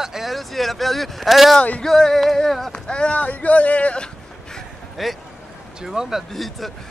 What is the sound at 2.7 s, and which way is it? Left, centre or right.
Speech, centre.